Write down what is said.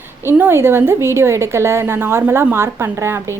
இன்னும் இது வந்து வீடியோ எடுக்கலை, நான் நார்மலாக மார்க் பண்ணுறேன் அப்படின்னு.